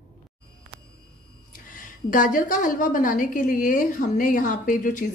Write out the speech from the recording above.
गाजर का हलवा बनाने के लिए हमने यहाँ पे जो चीज़ें